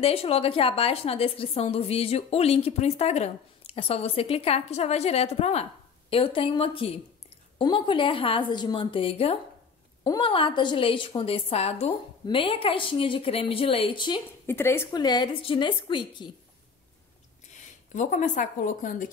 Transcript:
Deixo logo aqui abaixo na descrição do vídeo o link pro Instagram. É só você clicar que já vai direto para lá. Eu tenho aqui uma colher rasa de manteiga, uma lata de leite condensado, meia caixinha de creme de leite e 3 colheres de Nesquik. Vou começar colocando aqui.